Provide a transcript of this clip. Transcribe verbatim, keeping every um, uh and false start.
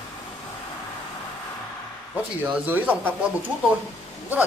Nó chỉ ở dưới dòng carbon một chút thôi, cũng rất là.